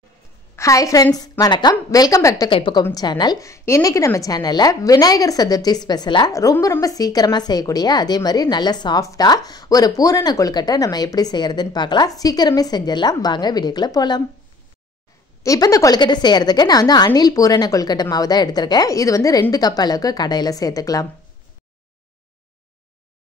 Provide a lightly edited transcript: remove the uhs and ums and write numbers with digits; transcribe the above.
Hi friends, வணக்கம். Welcome back to Kaipakkuvam channel. இன்றைக்கி நம்ம சேனலில் விநாயகர் சதுர்த்தி ஸ்பெஷலாக ரொம்ப ரொம்ப சீக்கிரமாக செய்யக்கூடிய அதே மாதிரி நல்லா சாஃப்டாக ஒரு பூரண கொழுக்கட்டை நம்ம எப்படி செய்கிறதுன்னு பார்க்கலாம். சீக்கிரமே செஞ்சிடலாம். வாங்க வீடியோக்குள்ளே போகலாம். இப்போ இந்த கொழுக்கட்டை செய்கிறதுக்கு நான் வந்து அணில் பூரண கொழுக்கட்டை மாவு தான் எடுத்திருக்கேன். இது வந்து 2 கப் அளவுக்கு கடையில் சேர்த்துக்கலாம்.